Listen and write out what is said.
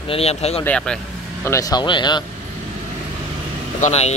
Nên anh em thấy con đẹp này, con này xấu này ha. Con này.